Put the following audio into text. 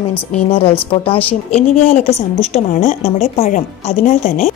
Minerals, potassium എന്നിവയാലൊക്കെ സമ്പുഷ്ടമാണ് നമ്മുടെ പഴം. അതിനാൽ തന്നെ